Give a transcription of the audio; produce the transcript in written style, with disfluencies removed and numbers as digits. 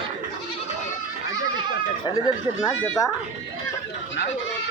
ఎట్లా చెప్తున్నా జత?